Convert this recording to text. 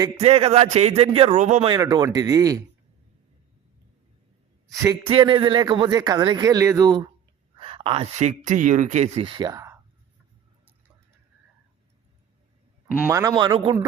శక్తే కదా చైతన్య రూపమైనటువంటిది. శక్తి అనేది లేకపోతే కదలికే లేదు. ఆ శక్తి ఎరుకే శిష్య. మనం అనుకుంటూ.